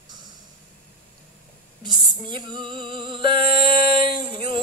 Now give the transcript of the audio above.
بسم الله.